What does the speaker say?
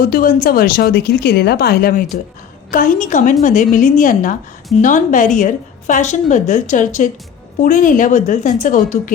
कौतुकांचा वर्षाव देखील केलेला पाहायला मिळतोय. काहींनी कमेंटमध्ये मिलिंद यांना नॉन बॅरियर फॅशनबद्दल चर्चेत पुढे नेल्याबद्दल त्यांचं कौतुक केलं.